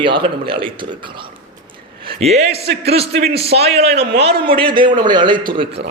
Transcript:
நம்மளை அழைத்திருக்கிறார். இயேசு கிறிஸ்துவின் சாயலாய் நாம் மாறும்படியே தேவன் நம்மளை அழைத்திருக்கிறார்.